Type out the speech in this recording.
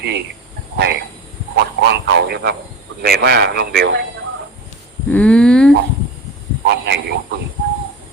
ที่ให้หมดก้อนเขาอยู่ครับคุณไงมากน้องเบล อืม ก้อนให้อยู่ปึ้ง